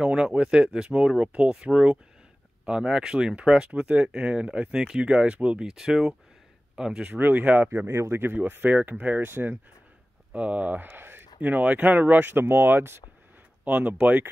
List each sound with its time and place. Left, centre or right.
0.0 s speech: centre
4.7 s speech: centre
5.7 s speech: centre
7.1 s speech: right
7.9 s speech: right
8.3 s speech: right
9.2 s speech: right
10.3 s speech: right
11.4 s speech: right
13.7 s speech: right